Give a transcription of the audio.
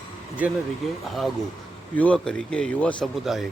ಜನರಿಗೆ ಹಾಗೂ ಯುವಕರಿಗೆ, ಯುವ ಸಮುದಾಯಕ್ಕೆ.